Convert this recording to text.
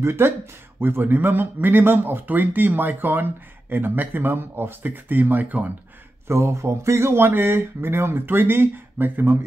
With a minimum of 20 micron and a maximum of 60 micron. So from figure 1A, minimum is 20, maximum